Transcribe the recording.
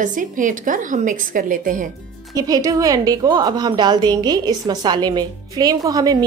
से फेंट कर हम मिक्स कर लेते हैं। ये फेंटे हुए अंडे को अब हम डाल देंगे इस मसाले में। फ्लेम को हमें